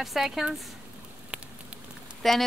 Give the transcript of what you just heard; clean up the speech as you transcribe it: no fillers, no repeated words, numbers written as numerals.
Seconds. Then.